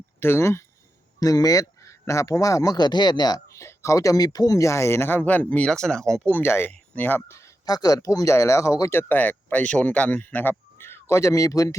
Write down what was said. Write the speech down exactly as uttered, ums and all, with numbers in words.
ถึง หนึ่ง เมตรนะครับ เพราะว่ามะเขือเทศเนี่ยเขาจะมีพุ่มใหญ่นะครับ เพื่อนมีลักษณะของพุ่มใหญ่นี่ครับ ถ้าเกิดพุ่มใหญ่แล้วเขาก็จะแตกไปชนกันนะครับ ก็จะมีพื้น